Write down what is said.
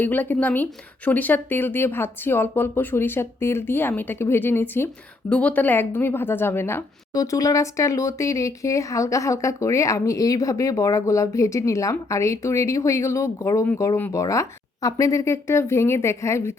এগুলো কিন্তু আমি সরিষার তেল দিয়ে ভাজছি, অল্প অল্প সরিষার তেল দিয়ে আমি এটাকে ভেজে নিচ্ছি। ডুবো তেলে একদমই ভাজা যাবে না। তো চুলা রাসটা লোতে রেখে হালকা হালকা করে আমি এইভাবে বড়াগুলা ভেজে নিলাম। আর এই তো রেডি হয়ে গেল গরম গরম বড়া। আপনাদেরকে একটা ভেঙে দেখায়।